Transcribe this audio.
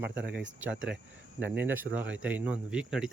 ಮಾಡ್ತಾರೆ ಗೈಸ್ ಜಾತ್ರೆ. ನೆನ್ನೆಯಿಂದ ಶುರು ಆಗೈತೆ, ಇನ್ನೊಂದು ವೀಕ್ ನಡೀತಾ.